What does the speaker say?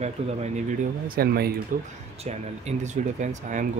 Back to the my new video guys and my YouTube channel. In this video friends, I am